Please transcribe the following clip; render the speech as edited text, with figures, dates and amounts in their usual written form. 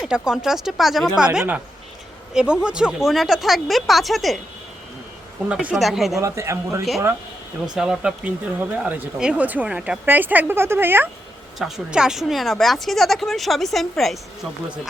এটা কন্ট্রাস্টে পাজামা পাবেন এবং হচ্ছে ওড়নাটা থাকবে 5 হাতের। একটু দেখাই দেন। গলাতে এমব্রয়ডারি করা এবং সালোয়ারটা প্রিন্টের হবে। আর এই যেটা এই হচ্ছে ওড়নাটা। প্রাইস থাকবে কত ভাইয়া? 499। আজকে যা দেখাবেন সবই সেম প্রাইস, সবগুলো সেম।